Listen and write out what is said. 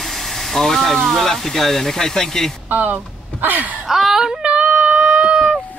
Oh, okay, we'll have to go then. Okay, thank you. Oh. Oh no!